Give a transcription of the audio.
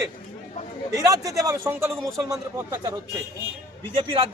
এই রাজ্যে যেভাবে সংখ্যালঘু মুসলমানদের উপর অত্যাচার হচ্ছে, বিজেপি রাজ্য।